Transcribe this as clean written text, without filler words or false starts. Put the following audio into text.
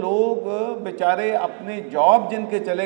लोग बेचारे अपने जॉब जिनके चले।